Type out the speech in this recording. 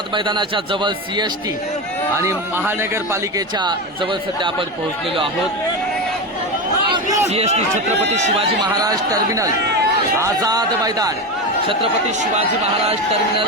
मैदानाच्या जवळ सीएसटी आणि महानगरपालिकेच्या जवळ सध्या आपण पोहोचलेलो आहोत. CST Chhatrapati Shivaji Maharaj terminal, Azad Maidan, Chhatrapati Shivaji Maharaj terminal.